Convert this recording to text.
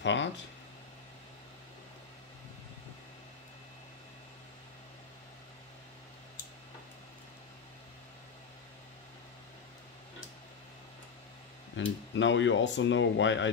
Part. And now you also know why I